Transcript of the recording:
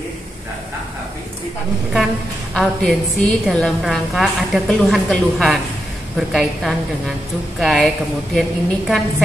Kan audiensi dalam rangka ada keluhan-keluhan berkaitan dengan cukai, kemudian ini kan.